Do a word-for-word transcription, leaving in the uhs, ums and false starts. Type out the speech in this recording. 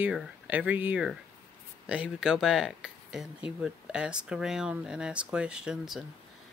Year, every year that he would go back and he would ask around and ask questions and.